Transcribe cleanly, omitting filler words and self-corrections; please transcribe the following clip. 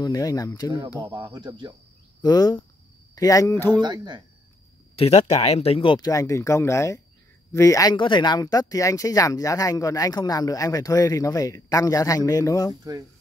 Nếu anh làm chất lượng tốt. Bỏ vào hơn trăm triệu. Ừ. Thì anh thu này. Thì tất cả em tính gộp cho anh tiền công đấy. Vì anh có thể làm tất thì anh sẽ giảm giá thành, còn anh không làm được anh phải thuê thì nó phải tăng giá thành lên đúng không? Thuê.